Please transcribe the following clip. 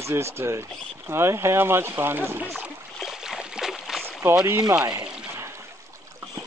Is this, dude? Oh, how much fun is this? Spotty mayhem.